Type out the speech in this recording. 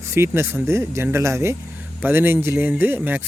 Sweetness வந்து ஜென்ரலாகவே 15லேருந்து maximum.